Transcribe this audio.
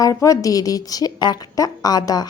তারপর দিয়ে দিচ্ছি একটা আদা।